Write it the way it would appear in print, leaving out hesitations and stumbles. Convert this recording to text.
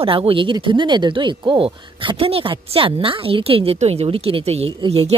라고 얘기를 듣는 애들도 있고, 같은 애 같지 않나? 이렇게 이제 또 이제 우리끼리 또 얘기.